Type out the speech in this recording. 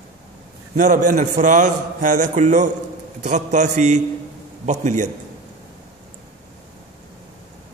نرى بأن الفراغ هذا كله تغطى في بطن اليد.